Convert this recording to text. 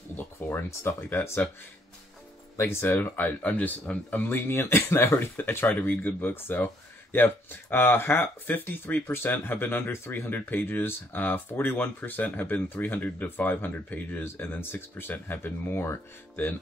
look for and stuff like that. So, like I said, I'm lenient, and I try to read good books, so yeah. 53% have been under 300 pages, 41% have been 300 to 500 pages, and then 6% have been more than